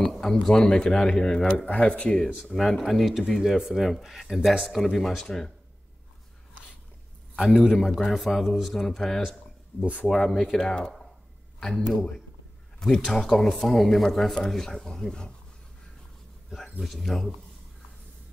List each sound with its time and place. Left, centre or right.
0.0 s speech: centre; by 2.1 s left
2.4 s speech: centre
7.3 s speech: centre
8.7 s speech: centre
16.8 s speech: centre